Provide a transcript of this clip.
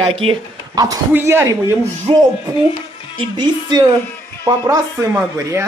Отхуяриваем жопу и бисер, побрасываем огурец.